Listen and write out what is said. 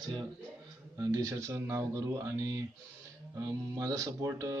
देशाचं नाव करू आणि माझा सपोर्ट.